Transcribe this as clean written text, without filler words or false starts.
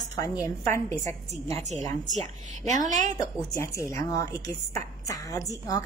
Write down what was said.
团圆饭，袂使真正济人食，然后咧，就有诚济人哦，已经 start 早日哦。